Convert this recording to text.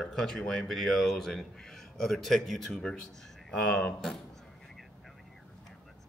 Kountry Wayne videos and other tech YouTubers.